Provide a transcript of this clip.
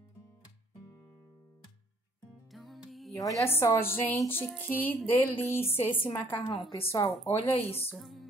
E olha só, gente, que delícia esse macarrão, pessoal. Olha isso.